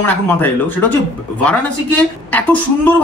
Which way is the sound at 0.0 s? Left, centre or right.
Centre.